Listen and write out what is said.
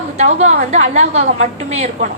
தௌபா வந்து அல்லாஹ்வுக்காக மட்டுமே இருக்கணும்.